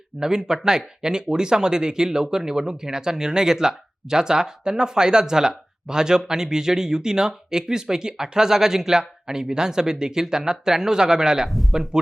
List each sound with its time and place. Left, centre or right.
0.2 s speech: centre
11.4 s speech: centre